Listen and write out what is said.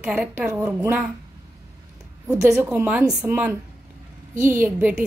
Character, ओर गुणा, उ दजको मान सम्मान, ई एक बेटी।